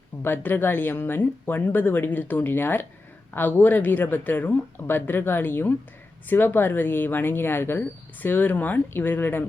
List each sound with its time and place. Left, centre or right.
0.2 s speech: left